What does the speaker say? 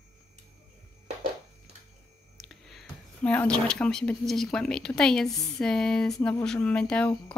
Moja odżyweczka musi być gdzieś głębiej. Tutaj jest znowuż mydełko.